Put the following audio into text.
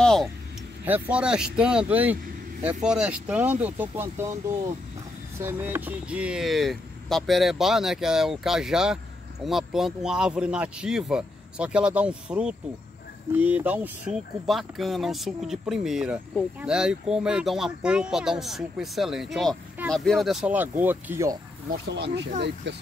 Reflorestando, hein? Reflorestando, eu tô plantando semente de taperebá, né? Que é o cajá, uma planta, uma árvore nativa, só que ela dá um fruto e dá um suco bacana, um suco de primeira, né? E como ele dá uma polpa, dá um suco excelente, ó. Na beira dessa lagoa aqui, ó. Mostra lá, Michele, aí, pessoal.